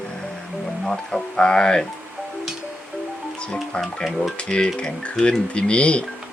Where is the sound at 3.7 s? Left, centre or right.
Centre.